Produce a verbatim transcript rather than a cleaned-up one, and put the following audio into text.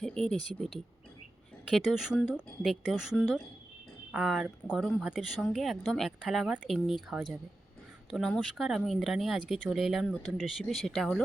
এই রেসিপিটি খেতেও সুন্দর, দেখতেও সুন্দর, আর গরম ভাতের সঙ্গে একদম এক থালা ভাত এমনিই খাওয়া যাবে। তো নমস্কার, আমি ইন্দ্রাণী, আজকে চলে এলাম নতুন রেসিপি, সেটা হলো।